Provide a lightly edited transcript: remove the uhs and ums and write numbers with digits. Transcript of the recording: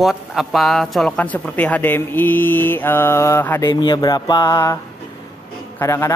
Apa colokan seperti HDMI, HDMI-nya berapa. Kadang-kadang.